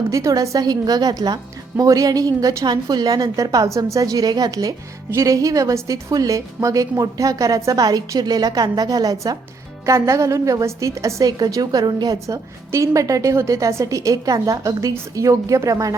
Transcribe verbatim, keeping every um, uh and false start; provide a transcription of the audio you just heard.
अगदी थोडासा हिंग घातला. मोहरी आणि हिंग छान फुलल्यानंतर पाव चमचा जिरे घातले. जिरेही व्यवस्थित फुलले. मग एक मोठ्या आकाराचा बारीक चिरलेला कांदा घालायचा. कांदा घालून व्यवस्थित असं एकजीव करून घ्यायचं. तीन बटाटे होते, त्यासाठी एक कांदा अगदी योग्य प्रमाणात.